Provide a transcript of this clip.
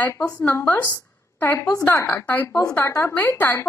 Type of numbers, type of data, type of data में type.